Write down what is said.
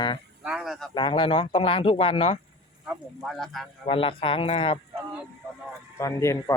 ล้างแล้วครับ ล้างแล้วเนาะต้องล้างทุกวันเนาะ ครับผมวันละครั้งครับ วันละครั้งนะครับ ตอนเย็นตอนนอน ตอนเย็นก่อน